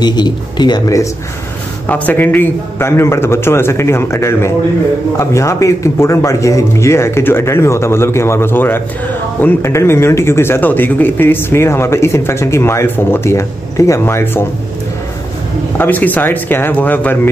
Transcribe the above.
ही, ठीक है, मेरे। अब सेकेंडरी, प्राइमरी में पढ़ते बच्चों में, सेकेंडरी हम एडल्ट में। अब यहाँ पे एक इंपॉर्टेंट पार्ट ये है कि जो एडल्ट में होता है, मतलब कि हमारे पास हो रहा है, उन एडल्ट में इम्यूनिटी क्योंकि ज़्यादा होती है, क्योंकि फिर इसलिए हमारे पास इस इन्फेक्शन की माइल्ड फॉर्म होती है, ठीक है, माइल्ड फॉर्म। अब इसकी साइट्स क्या है, वो है।